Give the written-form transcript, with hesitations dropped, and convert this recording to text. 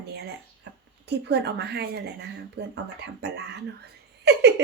นี้แหละ ที่เพื่อนเอามาให้นั่นแหละนะคะเพื่อนเอามาทำปลาร้าเนาะ